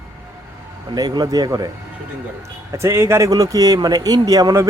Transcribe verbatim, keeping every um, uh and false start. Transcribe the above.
মানে এগুলো দিয়ে করে শুটিং করে। আচ্ছা, এই গাড়িগুলো কি মানে ইন্ডিয়া মনে হয়?